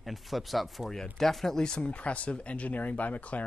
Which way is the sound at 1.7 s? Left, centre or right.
Left.